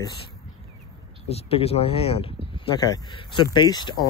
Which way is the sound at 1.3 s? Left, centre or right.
Left.